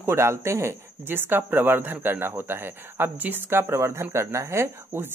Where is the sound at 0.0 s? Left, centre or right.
Right.